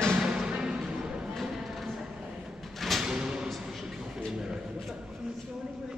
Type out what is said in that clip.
Sufficient coffee in there.